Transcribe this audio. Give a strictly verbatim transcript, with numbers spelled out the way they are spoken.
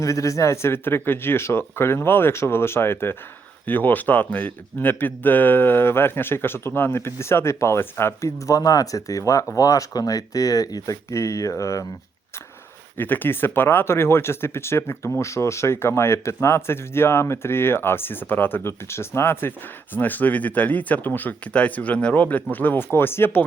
Відрізняється від три K G, що колінвал, якщо ви лишаєте його штатний, не під е, верхня шийка шатуна, не під десятий палець, а під дванадцятий. Ва- Важко знайти і такий. Е, і такий сепаратор, ігольчастий підшипник, тому що шийка має п'ятнадцять в діаметрі, а всі сепаратори йдуть під шістнадцять. Знайшли від італійця, тому що китайці вже не роблять. Можливо, в когось є повні.